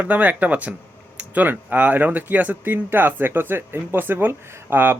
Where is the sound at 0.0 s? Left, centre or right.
Right.